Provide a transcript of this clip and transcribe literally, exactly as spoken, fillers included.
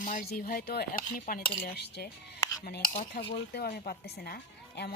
আমার জিভায় তো এখনই পানি চলে আসছে, মানে কথা বলতেও আমি পারতেছি না এমন।